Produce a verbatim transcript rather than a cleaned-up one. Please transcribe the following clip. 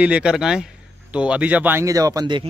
लेकर गए। तो अभी जब आएंगे जब अपन देखेंगे।